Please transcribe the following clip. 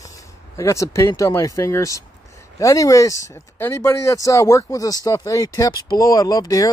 I got some paint on my fingers. Anyways, if anybody that's working with this stuff, any tips below, I'd love to hear.